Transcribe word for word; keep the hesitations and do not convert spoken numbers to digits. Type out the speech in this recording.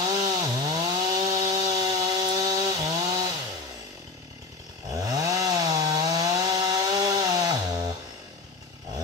(no speech)